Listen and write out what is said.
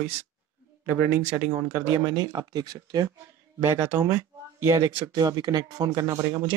Voice double setting on कर दिया मैंने, आप देख सकते हो। बैक आता हूँ मैं, यह देख सकते हो अभी कनेक्ट फ़ोन करना पड़ेगा मुझे।